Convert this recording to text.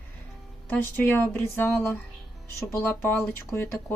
Та, що я обрізала, що була паличкою такою.